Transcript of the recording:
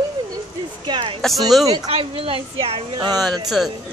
Who even is this guy? That's Luke. I realized, yeah, I realized. That's a.